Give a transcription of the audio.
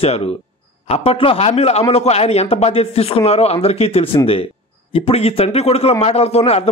అప్పట్లో హామీల అమలుకు ఆయన ఎంత బాధ్యత తీసుకున్నారో అందరికీ తెలిసిందే. ఇప్పుడు ఈ తండ్రి కొడుకుల మాటలతోనే అర్థం.